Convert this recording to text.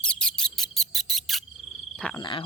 เท้าหนา